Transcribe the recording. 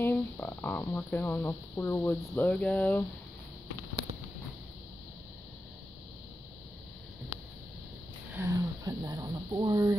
But I'm working on the Porterwoods logo. We're putting that on the board.